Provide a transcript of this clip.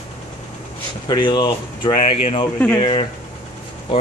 A pretty little dragon over here.